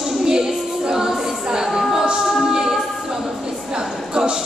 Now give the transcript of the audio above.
Nie jest stroną w tej sprawie. Kościół nie jest stroną w tej sprawie. Kościół.